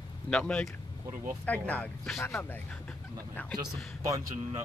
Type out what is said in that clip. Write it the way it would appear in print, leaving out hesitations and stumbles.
Nutmeg? What a wolf. Eggnog. Not nutmeg. Nutmeg. No. Just a bunch of nutmeg.